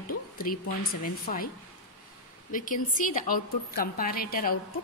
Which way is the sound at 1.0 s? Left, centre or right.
Left.